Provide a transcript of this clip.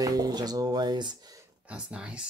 As always. That's nice.